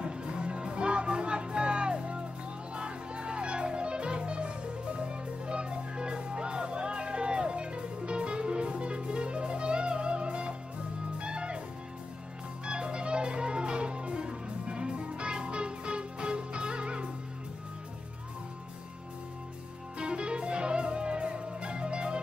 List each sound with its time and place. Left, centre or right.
0.0 s music: right
5.5 s music: right
12.6 s music: right
20.0 s music: right